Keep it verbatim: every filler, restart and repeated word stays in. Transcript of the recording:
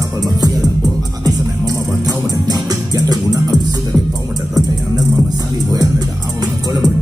අපල් මං කියලා බෝ ආස නෑ මම බං තවමට යට වුණා අපි සුදගේ පවුමට රට යන්න මම සල්ලි හොයන්නට ආවම කොළඹ.